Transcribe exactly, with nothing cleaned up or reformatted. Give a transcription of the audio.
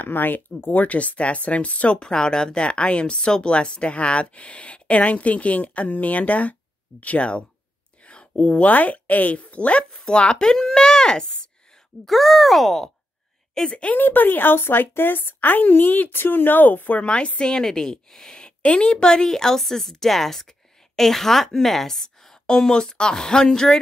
My gorgeous desk that I'm so proud of, that I am so blessed to have. And I'm thinking, Amanda Joe, what a flip-flopping mess. Girl, is anybody else like this? I need to know for my sanity. Anybody else's desk a hot mess, almost a hundred